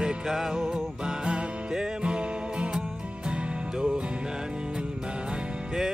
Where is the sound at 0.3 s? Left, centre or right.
Centre.